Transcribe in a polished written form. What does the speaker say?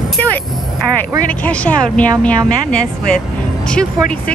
Do it. All right, we're gonna cash out Meow Meow Madness with 246.